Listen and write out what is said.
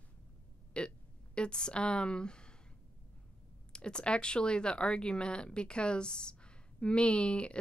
It's actually the argument because me